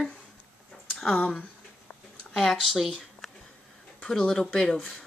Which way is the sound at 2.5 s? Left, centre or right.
Centre.